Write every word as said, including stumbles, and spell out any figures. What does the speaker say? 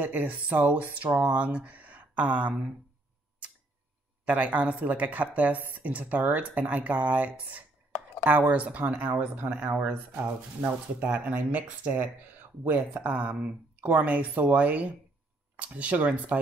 It is so strong um, that I honestly, like I cut this into thirds and I got hours upon hours upon hours of melt with that. And I mixed it with um, gourmet soy, sugar and spice.